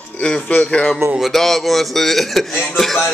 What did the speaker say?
Flip cam on my dog going so Ain't nobody.